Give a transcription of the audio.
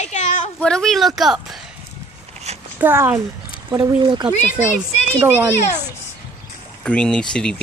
What do we look up? What do we look up to film to go on this? Greenleaf City.